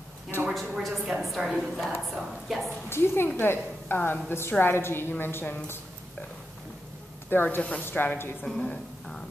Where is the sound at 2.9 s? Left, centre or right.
Left.